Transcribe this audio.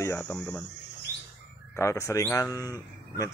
Ya teman-teman. Kalau keseringan.